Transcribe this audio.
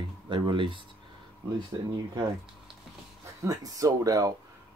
They released it in the UK. They sold out.